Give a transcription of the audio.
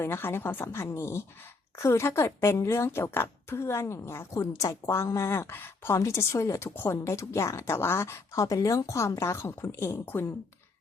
นะคะ ในความสัมพันธ์นี้ คือถ้าเกิดเป็นเรื่องเกี่ยวกับเพื่อนอย่างเงี้ย คุณใจกว้างมาก พร้อมที่จะช่วยเหลือทุกคนได้ทุกอย่าง แต่ว่าพอเป็นเรื่องความรักของคุณเอง คุณ